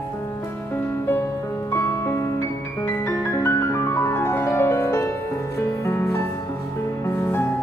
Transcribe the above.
(no speech)